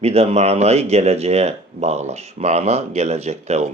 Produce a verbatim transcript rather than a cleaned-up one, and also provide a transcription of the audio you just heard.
Bir de manayı geleceğe bağlar. Mana gelecekte olur.